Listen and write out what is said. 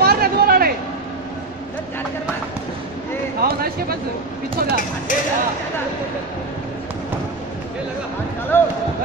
मारने दोबारा हाँ इसके पास पीछे जा।